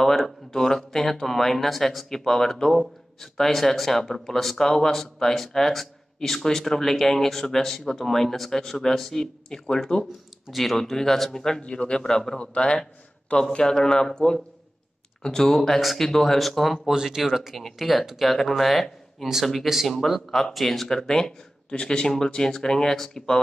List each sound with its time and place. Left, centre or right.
0.5 s speech: centre
10.5 s speech: centre
11.6 s speech: left
12.0 s speech: centre
12.4 s speech: left; by 16.9 s centre
16.9 s speech: centre